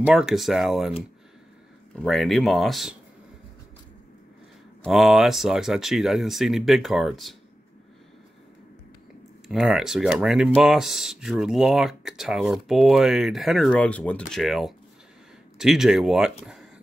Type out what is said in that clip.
Marcus Allen, Randy Moss. Oh, that sucks. I cheated. I didn't see any big cards. All right, so we got Randy Moss, Drew Lock, Tyler Boyd, Henry Ruggs went to jail, TJ Watt,